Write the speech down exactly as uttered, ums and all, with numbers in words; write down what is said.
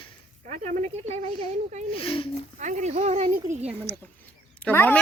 કાંટા મને કેટલાય વાગ્યા એનું કઈ નહીં, આંગળી હોહરા નીકળી ગયા મને તો. તો મમ્મી.